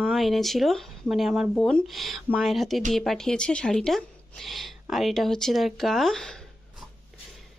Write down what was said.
এনেছিল, মানে আমার বোন মায়ের হাতে দিয়ে পাঠিয়েছে শাড়িটা। আর এটা হচ্ছে তার গা।